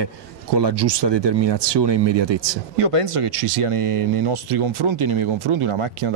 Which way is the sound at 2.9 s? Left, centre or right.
Right.